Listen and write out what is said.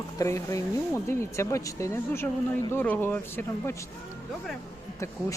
3 гривні. О, дивіться, бачите, не дуже воно і дорого, а все одно, бачите, Добре. Таку.